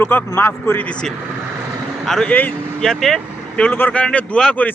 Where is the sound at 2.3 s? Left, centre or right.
Left.